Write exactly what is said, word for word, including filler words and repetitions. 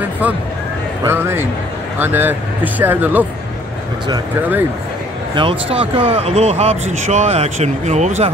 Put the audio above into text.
Fun. You know what I mean? And uh, just sharing the love. Exactly. Do you know what I mean? Now let's talk uh, a little Hobbs and Shaw action. You know, what was that?